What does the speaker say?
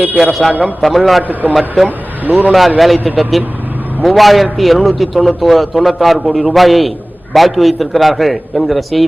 அரசாங்கம் தமிழ்நாட்டுக்கு மட்டும் 100 நாள் வேலை திட்டத்தில் 3796 கோடி ரூபாயை பாக்கி வைத்திருக்கிறார்கள் என்கிற செய்தி.